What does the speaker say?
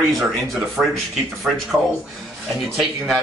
Freezer into the fridge to keep the fridge cold, and you're taking that.